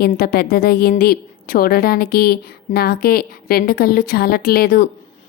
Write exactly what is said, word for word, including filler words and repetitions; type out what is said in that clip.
ఇంత పెద్దదయ్యింది. చూడడానికి నాకే రెండు కళ్ళు చాలట్లేదు.